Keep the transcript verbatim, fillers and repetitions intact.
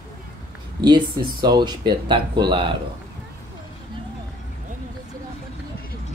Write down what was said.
E esse sol espetacular, ó.